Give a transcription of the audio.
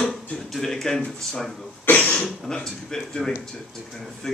And did it again with the sign rule. And that took a bit of doing to kind of figure.